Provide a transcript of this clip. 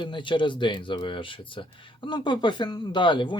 Не через день завершиться. Ну, далі. В